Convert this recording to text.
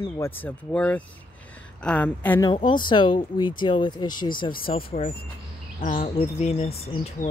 What's of worth. And also we deal with issues of self-worth with Venus in Taurus.